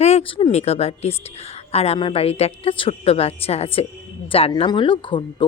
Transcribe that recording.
একজন makeup artist. আর আমার বাড়িতে একটা ছোট্ট বাচ্চা আছে, যার নাম হলো ঘন্টু।